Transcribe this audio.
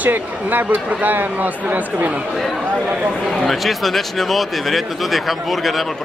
Najbolj prodajano slovensko vino. Me čisto nič ne moti, verjetno tudi hamburger najbolj.